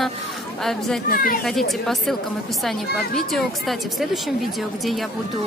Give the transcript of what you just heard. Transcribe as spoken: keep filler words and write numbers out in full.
Обязательно переходите по ссылкам в описании под видео. Кстати, в следующем видео, где я буду